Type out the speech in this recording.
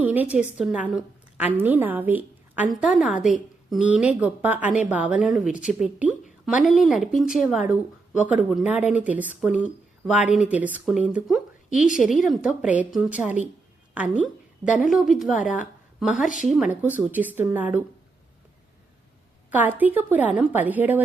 నేనే చేస్తున్నాను, అన్నీ నావే, అంతా నాదే, నేనే గొప్ప అనే భావనను విడిచిపెట్టి మనల్ని నడిపించేవాడు ఒకడు ఉన్నాడని తెలుసుకుని వాడిని తెలుసుకునేందుకు ఈ శరీరంతో ప్రయత్నించాలి అని ధనలోభి ద్వారా మహర్షి మనకు సూచిస్తున్నాడు. కార్తీక పురాణం 17వ.